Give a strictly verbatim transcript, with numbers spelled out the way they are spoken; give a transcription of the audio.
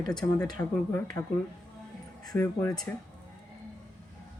এটা হচ্ছে আমাদের ঠাকুর ঘর, ঠাকুর শুয়ে পড়েছে।